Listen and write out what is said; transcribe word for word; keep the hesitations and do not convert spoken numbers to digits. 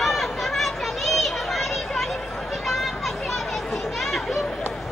कहाँ चली? हमारी झोली में कुछ दान दक्षिणा देते जाओ।